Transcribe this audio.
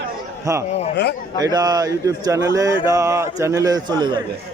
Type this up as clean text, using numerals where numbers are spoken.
হ্যাঁ, এটা ইউটিউব চ্যানেলে, এটা চ্যানেলে চলে যাবে।